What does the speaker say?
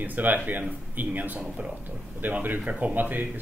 Finns det verkligen ingen sån operator? Och det man brukar komma till i